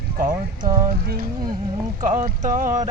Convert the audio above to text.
কতদিন কত।